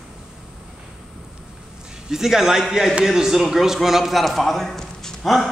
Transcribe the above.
You think I like the idea of those little girls growing up without a father? Huh?